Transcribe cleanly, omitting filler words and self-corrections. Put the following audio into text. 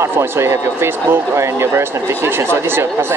Smartphone, so you have your Facebook and your various notifications. So this is your personal.